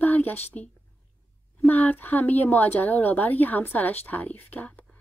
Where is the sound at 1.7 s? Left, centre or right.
Left.